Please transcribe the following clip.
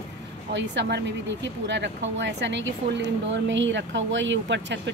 और ये समर में भी देखिए पूरा रखा हुआ है, ऐसा नहीं कि फुल इंडोर में ही रखा हुआ है। ये ऊपर छत पे।